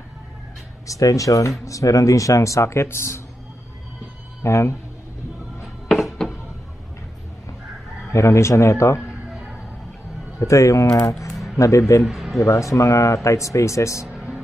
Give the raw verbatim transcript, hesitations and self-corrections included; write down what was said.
Extension. Tapos meron din siyang sockets. Ayan. Meron din siya nito. Ito yung uh, nabebend, di ba? Sa mga tight spaces.